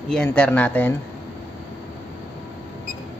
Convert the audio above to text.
I-enter natin.